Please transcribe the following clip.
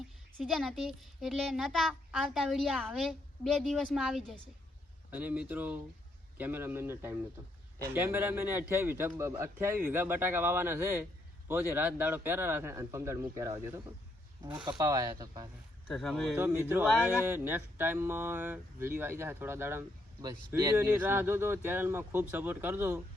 Season હતી એટલે નતા આવતા વિડીયા, હવે 2 દિવસમાં આવી જશે. અને મિત્રો, કેમેરામેનને ટાઈમ નતો. કેમેરામેને 28 વીઘા બટાકા વાવવાના છે, પહોંચે રાત દાડો પહેરા રાખે અને પમદાડ હું પહેરાવા જતો પણ. હું કપાવા આવ્યો હતો પાછો. તો તમે તો મિત્રો, હવે નેક્સ્ટ ટાઈમમાં વિડીયો આવી જાય થોડા દાડા. બસ 2 વિડીયોની રાહ જોજો, ચેનલમાં ખૂબ સપોર્ટ કરજો.